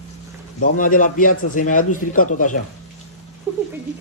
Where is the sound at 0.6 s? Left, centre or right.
Left.